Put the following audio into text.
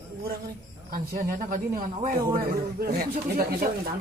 Urang nih. Kan sia niatna ka dieu dengan awewe. Minta.